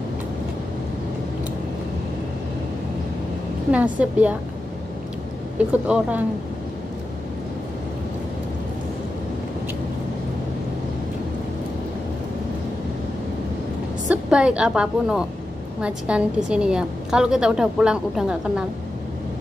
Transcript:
Nasib ya, ikut orang. Sebaik apapun no, majikan di sini ya, kalau kita udah pulang udah nggak kenal.